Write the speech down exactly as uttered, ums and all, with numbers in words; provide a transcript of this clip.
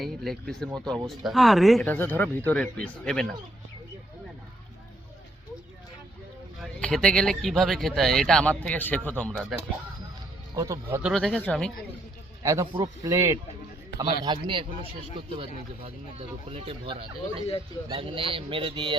এই লেগ পিসের মতো অবস্থা। আরে। এটা যে ধরো ভিতরের পিস, ভেবে না। খেতে গেলে কিভাবে খেতে হয় এটা আমার থেকে শেখো তোমরা। দেখো কত ভদ্র, দেখেছো? আমি একদম পুরো প্লেট আমার ভাগ্নি এখনো শেষ করতে পারিনি, যে ভাগ্নি দেখো প্লেটে ভরা, দেখেছো? ভাগ্নে মেরে দিয়ে।